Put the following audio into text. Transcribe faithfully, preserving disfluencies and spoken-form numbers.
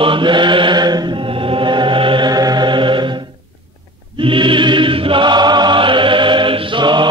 Israël.